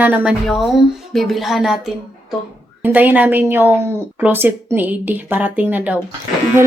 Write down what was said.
Na naman yung bibilhan natin to. Hintayin namin yung closet ni Eddie. Parating na daw.